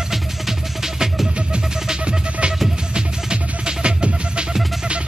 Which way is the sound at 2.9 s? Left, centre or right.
Right.